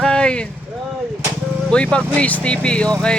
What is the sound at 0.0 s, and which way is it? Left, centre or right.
Vehicle, centre.